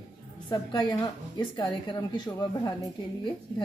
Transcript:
सबका यहाँ इस कार्यक्रम की शोभा बढ़ाने के लिए।